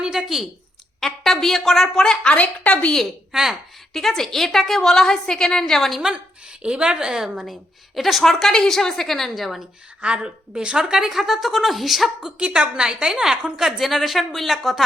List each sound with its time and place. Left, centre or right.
0.2 s speech: right
0.9 s a woman's voice: centre
2.2 s a woman's voice: left
3.9 s a woman's voice: centre
4.8 s a woman's voice: centre
6.0 s a woman's voice: right
7.1 s a woman's voice: centre
7.9 s a woman's voice: centre
9.3 s speech: centre
10.0 s a woman's voice: right
10.8 s speech: right
11.1 s speech: centre
12.4 s a woman's voice: right
13.7 s speech: centre